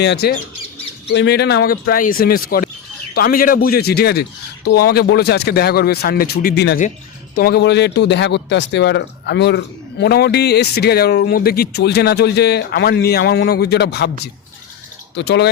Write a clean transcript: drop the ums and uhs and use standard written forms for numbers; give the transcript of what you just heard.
আছে, তো ওই মেয়েটা না আমাকে প্রায় SMS করে। তো আমি যেটা বুঝেছি, ঠিক আছে, তো ও আমাকে বলেছে আজকে দেখা করবে, সানডে ছুটির দিন আছে, তো আমাকে বলেছে একটু দেখা করতে আসতে। এবার আমি ওর মোটামুটি এসছি, ঠিক আছে, আর ওর মধ্যে কি চলছে না চলছে আমার নিয়ে আমার মনে হচ্ছে ওটা ভাবছি। তো চলো।